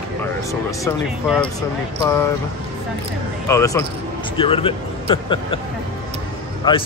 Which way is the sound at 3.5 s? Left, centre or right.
Centre.